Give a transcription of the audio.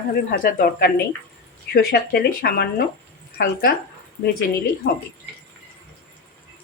ভাবে ভাজার দরকার নেই, সরষের তেলে সামান্য হালকা ভেজে নিলেই হবে।